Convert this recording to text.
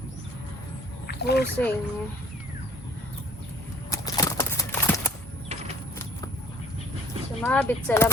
Busing. Sumabit sa.